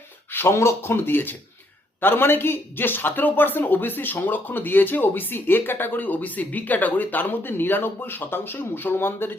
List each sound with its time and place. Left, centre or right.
0.3 s speech: left